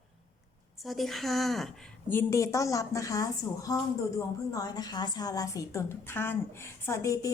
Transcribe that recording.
สวัสดีค่ะ ยินดีต้อนรับนะคะ สู่ห้องดูดวงพึ่งน้อยนะคะ ชาวราศีตุลทุกท่าน สวัสดีปี